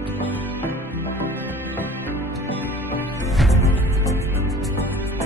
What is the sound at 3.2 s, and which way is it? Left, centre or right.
Music, centre.